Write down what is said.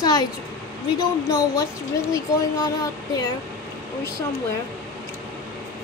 Besides, we don't know what's really going on out there or somewhere.